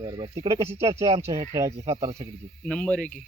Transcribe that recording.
बरं बरं तिकडे कशी चर्चा आहे आमच्या ह्या खेळाची, सातारा छकडीची? नंबर एक आहे.